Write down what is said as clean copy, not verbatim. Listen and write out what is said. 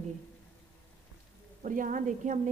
और यहाँ देखिए हमने।